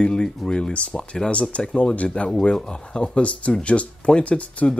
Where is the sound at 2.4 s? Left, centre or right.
Centre.